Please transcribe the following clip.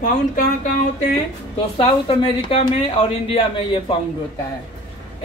Found कहाँ कहाँ होते हैं? तो साउथ अमेरिका में और इंडिया में ये फाउंड होता है।